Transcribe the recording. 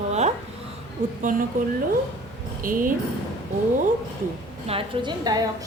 হওয়া উৎপন্ন করলো NO2, nitrogen dioxide.